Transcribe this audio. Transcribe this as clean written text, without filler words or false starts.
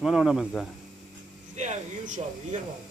Mana onamizda. Juda ham yumshoq, 20.